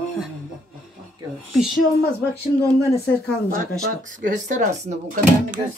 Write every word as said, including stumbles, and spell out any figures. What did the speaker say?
Bak bak bak gör. Bir şey olmaz. Bak şimdi ondan eser kalmayacak aşkım. Bak bak göster aslında bu kadarını göster.